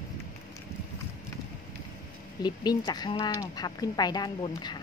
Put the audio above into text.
ริบบิ้นจากข้างล่างพับขึ้นไปด้านบนค่ะ